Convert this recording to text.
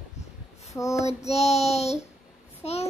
Full day.